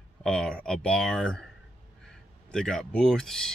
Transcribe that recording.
A bar. They got booths.